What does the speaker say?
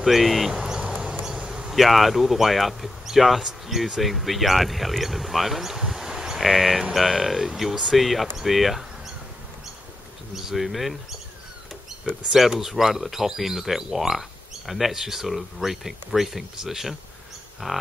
The yard all the way up, just using the yard halyard at the moment, and you'll see up there, zoom in, that the saddle's right at the top end of that wire, and that's just sort of reefing position.